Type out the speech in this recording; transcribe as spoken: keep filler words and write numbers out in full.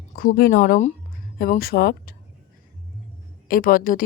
খুবই নরম এবং সফট। এই পদ্ধতি।